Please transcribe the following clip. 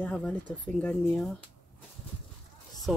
I have a little fingernail. So.